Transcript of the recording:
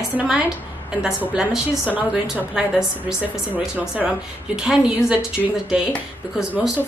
Niacinamide, and that's for blemishes. So now we're going to apply this resurfacing retinol serum. You can use it during the day because most of